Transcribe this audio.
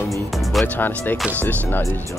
Me? Your boy trying to stay consistent out this joint.